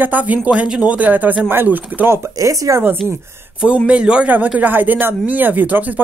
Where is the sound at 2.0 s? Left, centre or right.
Right.